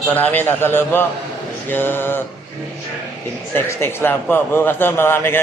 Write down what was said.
Po namin nasa loob po. Medyo text-text lang po. Bukas daw marami kami.